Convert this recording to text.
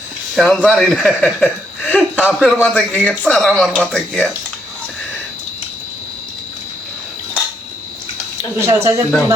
এখন জানি না আপনার মাথায় কি আছে আর আমার মাথায় কি আছে। বিশাল সাইজের।